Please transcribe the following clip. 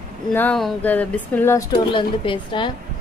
நான் உங்கள் பிஸ்மில்லா ஸ்டோர்லேருந்து பேசுகிறேன்.